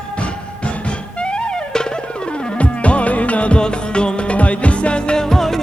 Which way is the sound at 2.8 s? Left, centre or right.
Left.